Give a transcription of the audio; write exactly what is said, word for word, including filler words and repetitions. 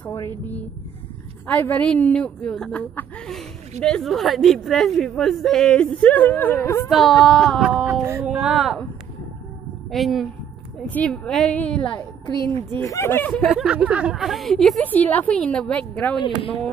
Already. I very noob, you know. That's what depressed people say. Stop. And she very like cringy person. You see, she laughing in the background, you know.